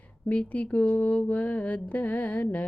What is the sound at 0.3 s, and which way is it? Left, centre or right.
Speech, left.